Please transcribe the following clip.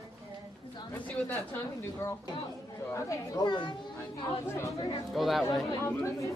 Let's see what that tongue can do, girl. Go that way.